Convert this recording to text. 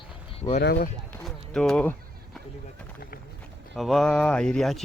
બરાબર. તો હવે આવી રહ્યા.